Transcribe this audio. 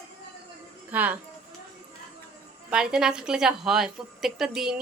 খা। বাড়িতে না থাকলে যা হয় প্রত্যেকটা দিন।